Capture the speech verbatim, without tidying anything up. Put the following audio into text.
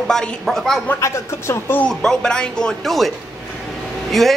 Nobody, bro. If I want, I could cook some food, bro, but I ain't gonna do it. You hear?